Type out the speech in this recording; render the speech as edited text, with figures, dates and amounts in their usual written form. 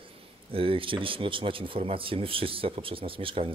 Chcieliśmy otrzymać informację, my wszyscy, a poprzez nas mieszkańcy.